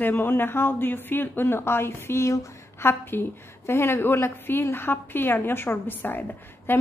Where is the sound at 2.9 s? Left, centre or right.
Left.